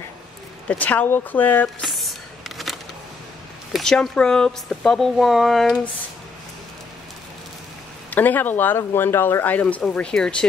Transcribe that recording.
The towel clips, the jump ropes, the bubble wands. And they have a lot of $1 items over here too.